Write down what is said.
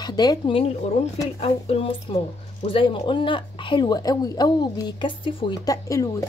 وحدات من القرنفل أو المسمار، وزي ما قلنا حلو قوي قوي، بيكثف ويتقل.